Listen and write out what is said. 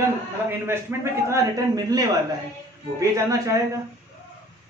मतलब इन्वेस्टमेंट में कितना रिटर्न मिलने वाला है, वो भी जानना चाहेगा।